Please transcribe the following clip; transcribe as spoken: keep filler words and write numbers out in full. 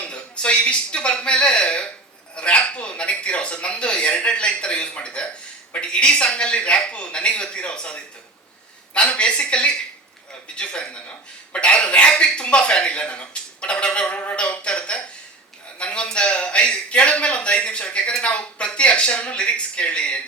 ಒಂದು. ಸೊ ಇವಿಷ್ಟು ಬರ್ದ್ಮೇಲೆ ರ್ಯಾಪ್ ನನಗೆ ತೀರಾ ಹೊಸದು. ನಂದು ಎರಡೆರಡು ಲೈನ್ ತರ ಯೂಸ್ ಮಾಡಿದ್ದೆ, ಬಟ್ ಇಡೀ ಸಾಂಗಲ್ಲಿ ರ್ಯಾಪ್ ನನಗೆ ತೀರಾ ಹೊಸದಿತ್ತು. ನಾನು ಬೇಸಿಕಲಿ ಬಿಜ್ಜು ಫ್ಯಾನ್ ನಾನು, ಬಟ್ ಆದ್ರೆ ರ್ಯಾಪಿಗೆ ತುಂಬಾ ಫ್ಯಾನ್ ಇಲ್ಲ ನಾನು. ಪಟ ಪಟ ಪಟ ಪಟ ಪಟ ಹೋಗ್ತಾ ಇರುತ್ತೆ. ನನ್ಗೊಂದು ಐದು ಕೇಳಿದ್ಮೇಲೆ ಒಂದು ಐದು ನಿಮಿಷ ಬೇಕು, ಯಾಕಂದ್ರೆ ನಾವು ಪ್ರತಿ ಅಕ್ಷರನು ಲಿರಿಕ್ಸ್ ಕೇಳಿ.